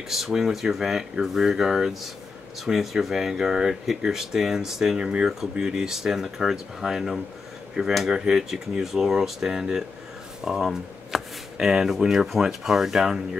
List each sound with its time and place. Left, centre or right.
0.1 s speech: centre
4.9 s speech: right
5.4 s speech: centre
10.4 s shuffling cards: centre
11.5 s speech: centre